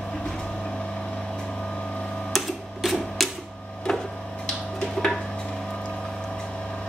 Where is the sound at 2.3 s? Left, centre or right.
Centre.